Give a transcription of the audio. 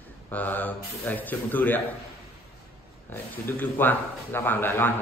Và đây chiếc cuốn thư đấy ạ. Đấy, chữ Đức Lưu Quang, da vàng Đài Loan.